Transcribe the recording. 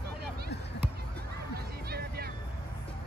Vas-y, fais-la bien.